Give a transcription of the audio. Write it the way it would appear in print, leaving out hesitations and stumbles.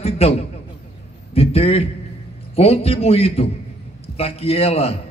Gratidão de ter contribuído para que ela